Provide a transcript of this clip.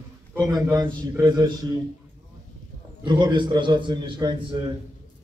Komendanci, prezesi, druhowie strażacy, mieszkańcy.